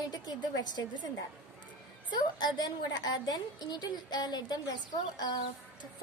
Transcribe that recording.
Need to keep the vegetables in that. So then you need to let them rest for